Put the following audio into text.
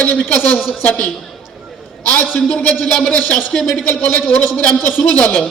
विकासासाठी. आज सिंधुदुर्ग जिल्ह्यामध्ये शासकीय मेडिकल कॉलेज ओरसमध्ये आमचं सुरू झालं.